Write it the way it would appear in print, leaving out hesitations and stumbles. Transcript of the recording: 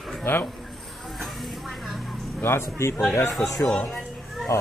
Well, lots of people, that's for sure.